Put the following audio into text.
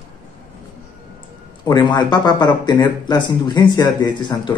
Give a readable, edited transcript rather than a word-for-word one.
Oremos al Papa para obtener las indulgencias de este santo.